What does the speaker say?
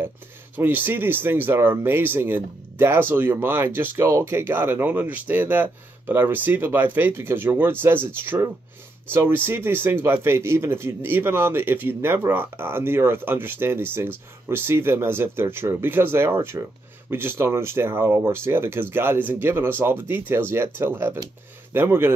So when you see these things that are amazing and dazzle your mind, just go, okay, God, I don't understand that, but I receive it by faith because your word says it's true. So receive these things by faith, even if you never on the earth understand these things, receive them as if they're true, because they are true. We just don't understand how it all works together because God isn't giving us all the details yet till heaven. Then we're going to